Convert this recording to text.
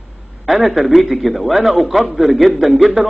أنا تربيتي كده، وأنا أقدر جدا جدا.